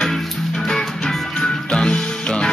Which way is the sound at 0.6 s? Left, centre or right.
Centre.